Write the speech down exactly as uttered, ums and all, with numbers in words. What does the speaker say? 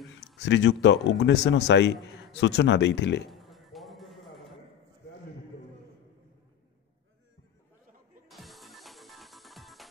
ଶ୍ରୀଯୁକ୍ତ ଉଗ୍ରସେନ ସାଇ ସୂଚନା ଦେଇଥିଲେ।